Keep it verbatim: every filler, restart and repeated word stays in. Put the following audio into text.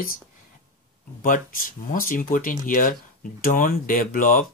But most important here, don't develop.